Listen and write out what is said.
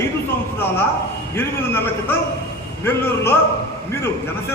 5 సంవత్సరాల 8 నెలల క్రితం నెల్లూరులో మీరు జనసేన.